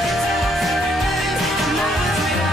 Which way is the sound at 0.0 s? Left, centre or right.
Centre.